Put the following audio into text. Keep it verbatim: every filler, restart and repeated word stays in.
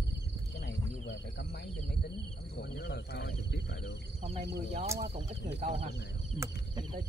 Cái này như về phải cắm máy trên máy tính, cắm chuột. Nhớ là coi trực tiếp lại được. Hôm nay mưa gió quá cũng ít người câu ha. Tới.